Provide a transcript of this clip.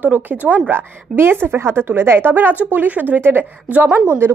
রক্ষী জওয়ানরা বিএসএফ এর হাতে তুলে দেয়। তবে রাজ্য পুলিশ ধৃতের জবানবন্দির।